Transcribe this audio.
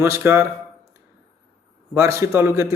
नमस्कार. बार्शी तालुक्यातील.